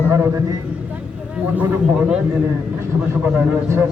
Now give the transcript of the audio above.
প্রধান অতিথি উদ্বোধক মহোদয়, যিনি পৃষ্ঠপোষকতায় রয়েছেন।